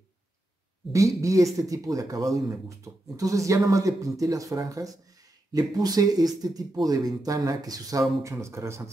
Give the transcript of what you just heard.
Vi este tipo de acabado y me gustó. Entonces ya nada más le pinté las franjas, le puse este tipo de ventana que se usaba mucho en las carreras antes.